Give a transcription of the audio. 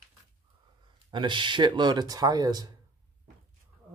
And a shitload of tyres.